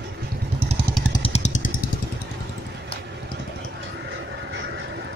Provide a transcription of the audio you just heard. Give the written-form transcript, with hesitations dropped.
(no speech)